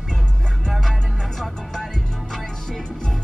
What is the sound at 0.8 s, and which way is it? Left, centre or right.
Music, centre.